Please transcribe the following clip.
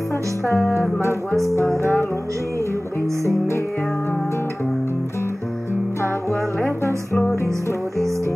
Afastar mágoas para longe e o bem semear. Água leva as flores, flores que